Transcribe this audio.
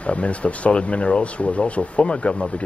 Minister of Solid Minerals, who was also former governor of